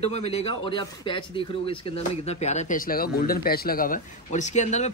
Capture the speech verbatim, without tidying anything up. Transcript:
में मिलेगा। और ये आप पैच देख रहे होगे इसके अंदर में कितना प्यारा पैच लगा, गोल्डन पैच लगा हुआ है। और इसके अंदर में।